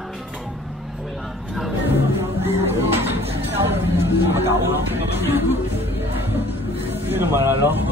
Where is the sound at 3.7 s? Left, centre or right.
Right.